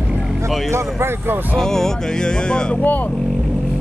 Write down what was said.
That's the color, paint color. Oh, okay, yeah. Up under the water.